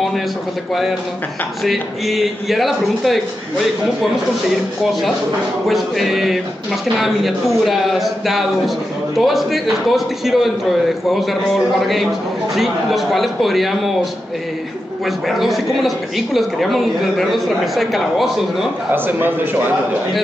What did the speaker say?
Hojas de cuaderno, sí, y era la pregunta de, oye, ¿cómo podemos conseguir cosas? Pues más que nada miniaturas, dados, todo este giro dentro de juegos de rol, wargames, sí, los cuales podríamos pues verlo así como las películas, queríamos ver nuestra mesa de calabozos, ¿no? Hace más de 8 años ya.